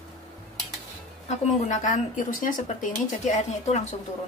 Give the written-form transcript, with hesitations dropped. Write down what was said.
Aku menggunakan irusnya seperti ini, jadi airnya itu langsung turun.